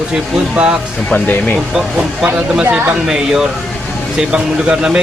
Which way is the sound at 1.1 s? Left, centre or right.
Left.